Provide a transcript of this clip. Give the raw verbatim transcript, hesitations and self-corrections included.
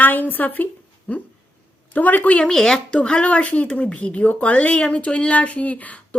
ইনসাফি? হুম, তোমারে কই আমি এত ভালোবাসি, তুমি ভিডিও করলেই আমি চলে আসি।